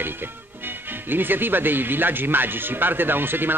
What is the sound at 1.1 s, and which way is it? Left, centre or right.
Speech, right.